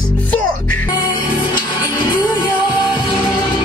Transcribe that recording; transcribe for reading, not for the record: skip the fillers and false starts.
Fuck! In New York.